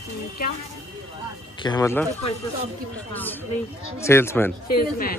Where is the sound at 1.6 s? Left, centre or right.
Centre.